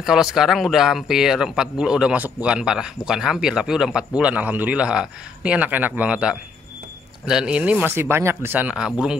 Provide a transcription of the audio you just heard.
Kalau sekarang udah hampir 4 bulan, udah masuk, bukan parah, bukan hampir, tapi udah 4 bulan alhamdulillah. Ini enak-enak banget. Dan ini masih banyak di sana, belum.